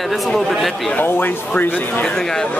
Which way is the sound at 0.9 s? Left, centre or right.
Left.